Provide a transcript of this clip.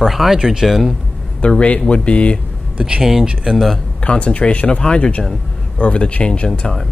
For hydrogen, the rate would be the change in the concentration of hydrogen over the change in time.